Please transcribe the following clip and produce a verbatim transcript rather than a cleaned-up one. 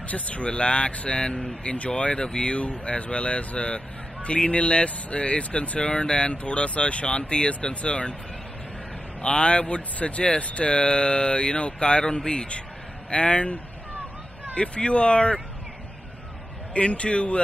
Just relax and enjoy the view as well as uh, cleanliness uh, is concerned and thoda sa shanti is concerned, I would suggest uh, you know Karon Beach. And if you are into